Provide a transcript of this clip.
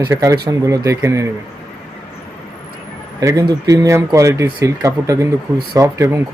সে কালেকশনগুলো দেখে নিয়ে নেবেন। এটা কিন্তু প্রিমিয়াম কোয়ালিটির সিল্ক, কাপড়টা কিন্তু খুব সফট এবং।